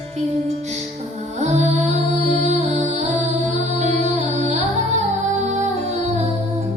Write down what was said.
You.